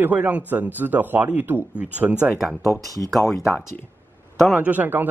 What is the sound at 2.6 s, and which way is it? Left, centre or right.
Speech, left.